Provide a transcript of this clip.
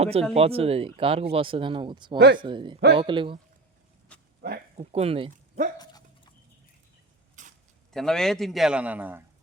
పోతుంది, పోతుంది అది కారుకు పోస్తుంది అన్న, పోస్తుంది అది. పోకలేవు, కుక్కు ఉంది. తిన్నవే తింటే ఎలా నాన్న?